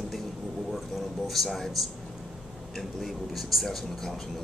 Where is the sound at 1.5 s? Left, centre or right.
Centre.